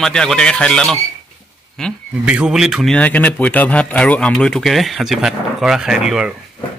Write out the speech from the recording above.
মাতি আগতীয়াকৈ খাই দিলা ন? বিহু বুলি ধুনীয়াকৈ পঁইতা ভাত আৰু আমলৈ টোকেৰে আজি ভাত কৰা খাই দিলোঁ আৰু।